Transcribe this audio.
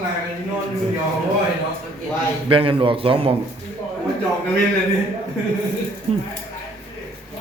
นอนอยู่เดียวโอ้ยเนาะ แบ่งกันออกสองหม่อง มันจองกันเล่นเลยนี่